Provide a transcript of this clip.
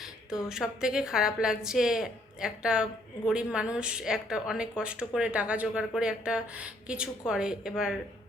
তো সবথেকে খারাপ লাগছে, একটা গরিব মানুষ একটা অনেক কষ্ট করে টাকা জোগাড় করে একটা কিছু করে, এবার।